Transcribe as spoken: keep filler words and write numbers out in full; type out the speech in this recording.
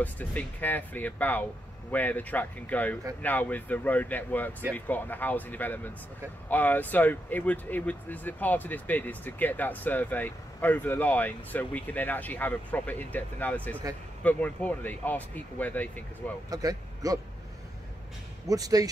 Us to think carefully about where the track can go Okay. now with the road networks that Yep. we've got and the housing developments. Okay. Uh, so it would, it would, the part of this bid is to get that survey over the line so we can then actually have a proper in-depth analysis. Okay. But more importantly, ask people where they think as well. Okay, good. Would station